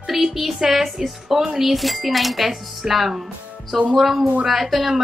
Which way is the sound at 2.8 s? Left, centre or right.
Right.